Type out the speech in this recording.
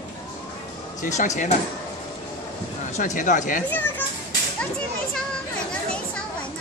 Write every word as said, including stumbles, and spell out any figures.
先算钱的，啊，算钱多少钱？不是我刚刚才没上完呢，没上完呢。